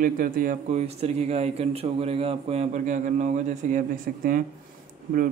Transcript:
Click करते ही आपको इस तरीके का आइकन शो करेगा। आपको यहाँ पर क्या करना होगा, जैसे कि आप देख सकते हैं।